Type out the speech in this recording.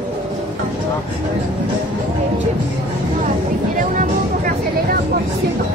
Si quieres una moto que acelera por 100.